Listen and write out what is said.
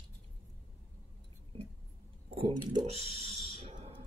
Con dos.